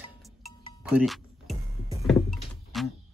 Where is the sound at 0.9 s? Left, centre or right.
Centre.